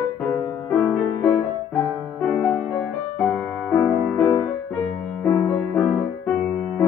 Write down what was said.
(no speech)